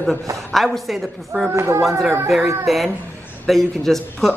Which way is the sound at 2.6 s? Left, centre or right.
Centre.